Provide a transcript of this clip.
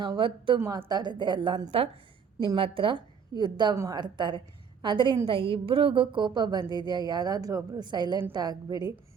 ಅವತ್ತು ಮಾತಾಡಿದೆ ಅಲ್ಲ ಅಂತ ನಿಮ್ಮ ಹತ್ರ ಯುದ್ಧ ಮಾಡ್ತಾರೆ. ಅದರಿಂದ ಇಬ್ರಿಗೂ ಕೋಪ ಬಂದಿದೆಯಾ, ಯಾರಾದರೂ ಒಬ್ಬರು ಸೈಲೆಂಟ್ ಆಗಿಬಿಡಿ.